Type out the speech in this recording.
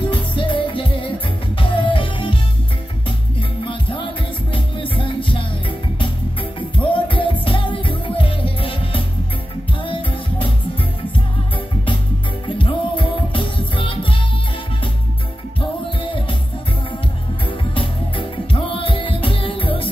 You say, yeah. Hey. In my darkness, bring me sunshine. Before it gets carried away, I'm and no one feels my pain. Only not even the.